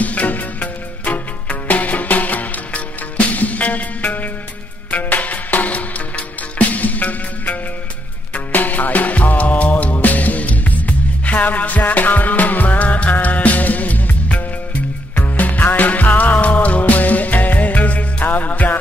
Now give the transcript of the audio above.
I always have Jah on my mind. I always have Jah.